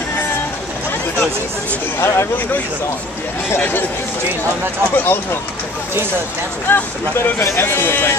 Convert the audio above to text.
I really know your song. Jane, that's Jane, the dancer. You thought it was gonna escalate like.